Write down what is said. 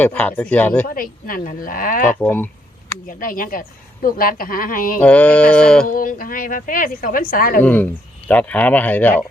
ยพลาดจักเที่ยเด้ พอได้นั่นนั่นล่ะ ครับผม อยากได้หยังก็ลูกหลานก็หาให้ เออ พระสงฆ์ก็ให้พระแพร่สิเข้าพรรษาแล้ว จัดหามาให้แล้ว